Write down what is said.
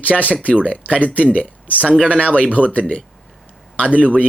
ഇച്ഛാശക്തിയുടെ, കരുത്തിന്റെ, സംഘടനാ വൈഭവത്തിന്റെ, അതിലുപരി.